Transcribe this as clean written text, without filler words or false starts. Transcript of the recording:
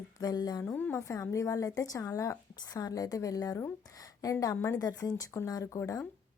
వెళ్ళాను. మా ఫ్యామిలీ వాళ్ళు అయితే చాలా సార్లు అయితే వెళ్ళారు అండ్ అమ్మని దర్శించుకున్నారు కూడా.